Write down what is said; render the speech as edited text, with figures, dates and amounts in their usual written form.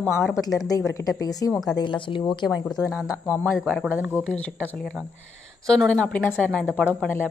ஆரம்பத்துலேருந்தே இவர்கிட்ட பேசி உன் கதையெல்லாம் சொல்லி ஓகே வாங்கி கொடுத்தது நான் தான், உன் அம்மா இதுக்கு வரக்கூடாதுன்னு கோபியும் ஸ்ட்ரிக்டாக சொல்லிடுறாங்க. ஸோ என்னோட அப்படின்னா சார் நான் இந்த படம் பண்ணலை.